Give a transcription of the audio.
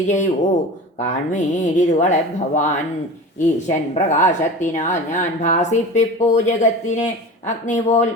ചെയ്വൂ കാൺമീരിതുകളെ ഭവാൻ. ഈശൻ പ്രകാശത്തിനാൽ ഞാൻ ഭാസിപ്പിപ്പൂ ജഗത്തിനെ അഗ്നിപോൽ.